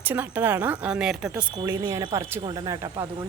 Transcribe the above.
നട്ടതാണ്. നേരത്തെ സ്കൂളിൽ നിന്ന് ഞാൻ പറിച്ച് കൊണ്ടുവന്ന കേട്ടോ. അപ്പോൾ അതുകൊണ്ട്.